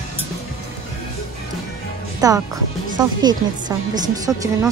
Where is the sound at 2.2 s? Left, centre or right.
Centre.